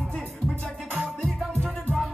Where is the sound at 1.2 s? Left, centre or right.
Centre.